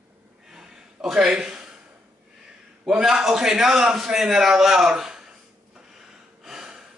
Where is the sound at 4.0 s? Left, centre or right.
Centre.